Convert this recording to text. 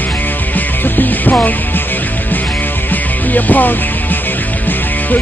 To be punk. Be a punk.